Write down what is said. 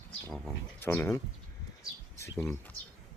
저는 지금.